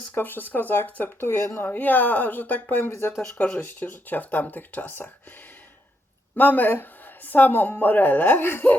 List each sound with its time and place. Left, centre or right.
0.1 s speech: left
6.3 s speech: left